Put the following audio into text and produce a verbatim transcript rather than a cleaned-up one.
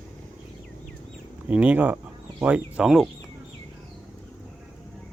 อย่างนี้ก็ไว้สองลูก